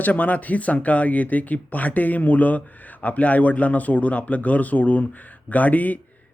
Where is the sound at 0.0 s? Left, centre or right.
Left.